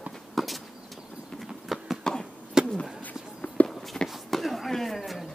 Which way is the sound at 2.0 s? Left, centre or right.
Centre.